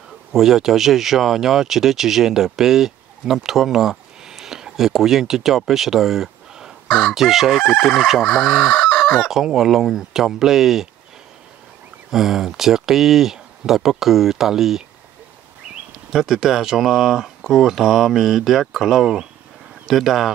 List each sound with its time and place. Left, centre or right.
0.3 s speech: centre
7.8 s chicken: centre
8.7 s chicken: left
9.1 s speech: centre
12.1 s speech: centre
16.1 s speech: centre
19.9 s chicken: centre